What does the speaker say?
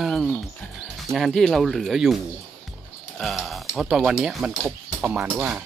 ง งานที่เราเหลืออยู่ เพราะตอนวันนี้มันครบประมาณว่า